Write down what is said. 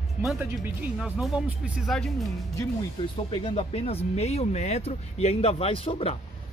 Manta de bidim, nós não vamos precisar de muito. Eu estou pegando apenas meio metro e ainda vai sobrar.